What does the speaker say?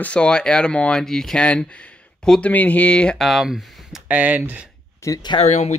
Of sight, out of mind, you can put them in here and carry on with.